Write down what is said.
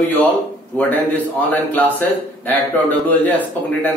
You all to attend this online classes. Director of WLJ Spoken Written.